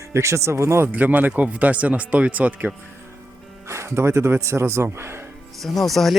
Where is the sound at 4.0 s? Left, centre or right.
Right.